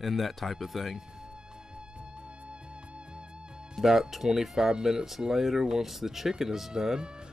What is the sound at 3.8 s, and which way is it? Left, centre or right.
Speech, centre.